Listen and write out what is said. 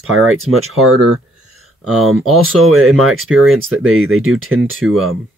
Pyrite's much harder. Also, in my experience, that they do tend to